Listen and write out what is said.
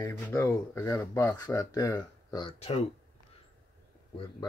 Even though I got a box out there, a tote with about